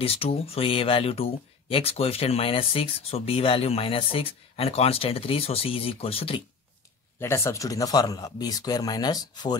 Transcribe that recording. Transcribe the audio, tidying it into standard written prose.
Is 2, so a value 2, x coefficient minus 6, so b value minus 6, and constant 3, so c is equals to 3. Let us substitute in the formula b square minus 4.